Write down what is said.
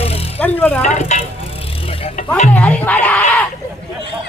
இறங்கி வாடா. வாடா, இறங்கி வாடா.